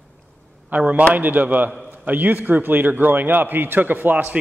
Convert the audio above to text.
I'm reminded of a youth group leader growing up. He took a philosophy